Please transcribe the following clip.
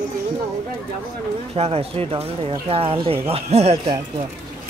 Phya kai sri do le, phya le ko ta ko.